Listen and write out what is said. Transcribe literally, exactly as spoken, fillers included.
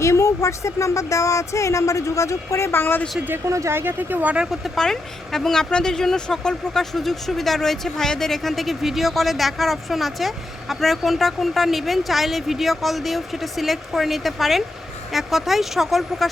Imo WhatsApp number দেওয়া আছে, এই নাম্বারে যোগাযোগ করে বাংলাদেশের যে কোনো জায়গা থেকে অর্ডার করতে পারেন এবং আপনাদের জন্য সকল প্রকার সুযোগ সুবিধা রয়েছে। ভাইয়াদের এখান থেকে ভিডিও কলে দেখার অপশন আছে, আপনারা কোনটা কোনটা নেবেন চাইলে ভিডিও কল দিয়েও সেটা সিলেক্ট করে নিতে পারেন। এক কথায় সকল প্রকার।